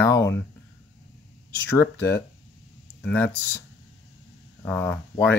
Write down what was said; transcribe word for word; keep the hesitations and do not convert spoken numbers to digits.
Down, stripped it, and that's uh, why.